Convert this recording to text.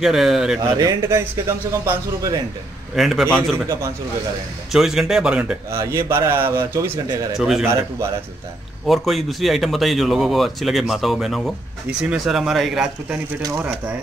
क्या rate? Rent का इसके कम से कम 500 रुपये रेंट है। रेंट पे 500 रुपये का, 500 रुपये का रेंट है। 24 घंटे या 12 घंटे? ये 24 घंटे का रहता है, 12 टू 12 चलता है। और कोई दूसरी आइटम बताइए जो लोगों को अच्छी लगे, माताओं बहनों को। इसी में सर हमारा एक राजपूतानी पैटर्न और आता है।